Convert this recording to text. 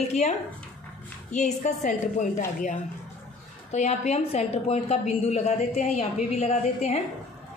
किया, ये इसका सेंटर पॉइंट आ गया। तो यहाँ पे हम सेंटर पॉइंट का बिंदु लगा देते हैं, यहाँ पे भी लगा देते हैं।